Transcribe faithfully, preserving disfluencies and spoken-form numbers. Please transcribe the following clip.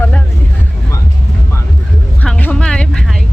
ผังพม่าไม่ผาย